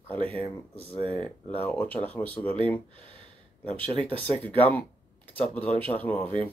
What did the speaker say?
עליהם זה להראות שאנחנו מסוגלים להמשיך להתעסק גם קצת בדברים שאנחנו אוהבים.